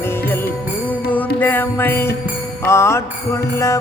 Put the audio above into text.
புகுந்தமை ஆட்கொள்ள.